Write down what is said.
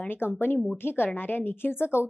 आणि कंपनी मोठी करणाऱ्या निखिलचं कौतुक.